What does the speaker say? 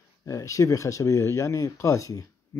شبه خشبية يعني قاسية.